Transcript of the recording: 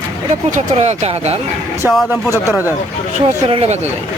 এটা 75,000 চাহা দাম। চাওয়া দাম 75,000। 70 হলে বেচা যায়।